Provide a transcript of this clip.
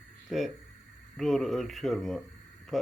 Ve doğru ölçüyor mu?